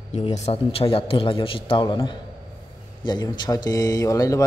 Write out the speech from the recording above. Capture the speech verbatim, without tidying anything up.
Dù giờ sao chơi giờ thì là giờ chỉ tao rồi nè, giờ dùng chơi chỉ giờ lấy.